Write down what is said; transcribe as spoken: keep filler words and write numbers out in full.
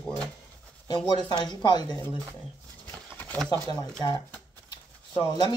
Or in water signs, you probably didn't listen or something like that. So let me.